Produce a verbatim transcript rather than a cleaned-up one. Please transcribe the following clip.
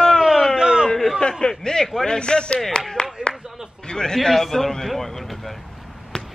No! Nick, why didn't you get there? No, it was on the floor. You would have hit that up a little bit more, it would have been better.